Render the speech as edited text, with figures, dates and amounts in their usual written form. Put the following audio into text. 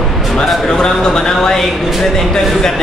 हमारा प्रोग्राम तो बना हुआ है एक दूसरे से इंटरव्यू करने।